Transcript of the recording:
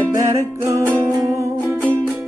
Better go.